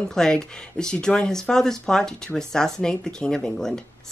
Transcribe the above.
Plague is to join his father's plot to assassinate the King of England.